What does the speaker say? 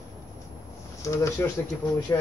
Надо все ж таки получать.